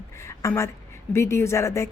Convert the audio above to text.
আমার ভিডিও যারা দেখেন।